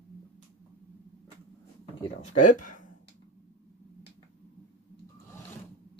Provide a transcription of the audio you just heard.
Geht auf Gelb.